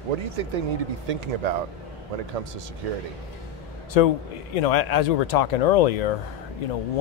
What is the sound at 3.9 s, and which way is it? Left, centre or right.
A man's voice, left.